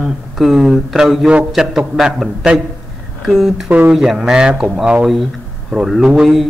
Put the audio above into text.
គឺត្រូវយកចិត្តទុកដាក់បន្តិច គឺធ្វើយ៉ាងណាកុំឲ្យរលួយ។